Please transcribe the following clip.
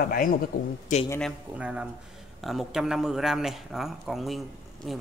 7 một cái cuộn chì nha anh em. Cuộn này là 150 g này, đó, còn nguyên.